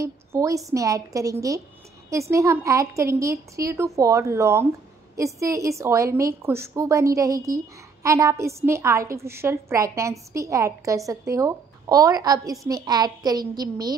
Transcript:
वो इसमें ऐड करेंगे। इसमें हम ऐड करेंगे 3 to 4 लौंग। इससे इस ऑयल में खुशबू बनी रहेगी एंड आप इसमें आर्टिफिशियल फ्रेगरेंस भी ऐड कर सकते हो। और अब इसमें ऐड करेंगे मेन।